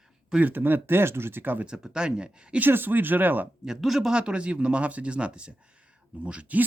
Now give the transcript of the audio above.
Повірте, мене теж дуже цікавить це питання. І через свої джерела я дуже багато разів намагався дізнатися. Ну, може, дійсно